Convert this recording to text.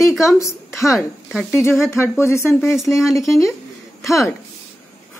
Comes third. 30 जो है third position पे है, इसलिए यहाँ लिखेंगे थर्ड।